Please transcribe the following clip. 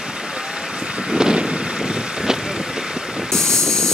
(no speech)